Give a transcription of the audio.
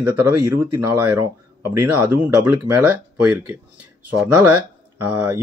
இந்த தடவை 24,000 அப்படின்னு அதுவும் டபுளுக்கு மேலே போயிருக்கு. ஸோ அதனால்.